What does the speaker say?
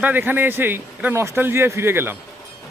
হঠাৎ এখানে এসেই একটা নস্টালজিয়ায় ফিরে গেলাম।